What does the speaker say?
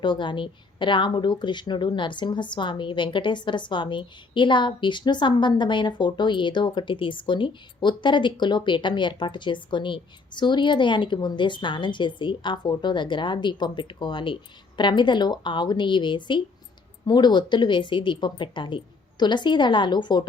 కానీ రాముడు, కృష్ణుడు, నరసింహస్వామి, వెంకటేశ్వర స్వామి ఇలా విష్ణు సంబంధమైన ఫోటో ఏదో ఒకటి తీసుకొని ఉత్తర దిక్కులో పీఠం ఏర్పాటు చేసుకొని సూర్యోదయానికి ముందే స్నానం చేసి ఆ ఫోటో దగ్గర దీపం పెట్టుకోవాలి. ప్రమిదలో ఆవు నెయ్యి వేసి 3 ఒత్తులు వేసి దీపం పెట్టాలి. తులసీ దళాలు ఫోటో.